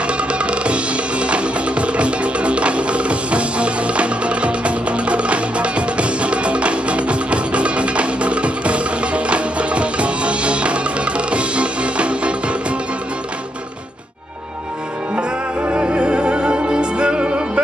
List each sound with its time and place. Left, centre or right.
0.0 s music: right
15.6 s music: right